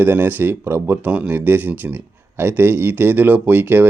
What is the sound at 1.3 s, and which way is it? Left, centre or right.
Speech, right.